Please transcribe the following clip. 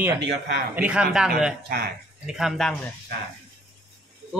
นี่ก็ข้าม อันนี้ข้ามดั้งเลย ใช่ อันนี้ข้ามดั้งเลย ใช่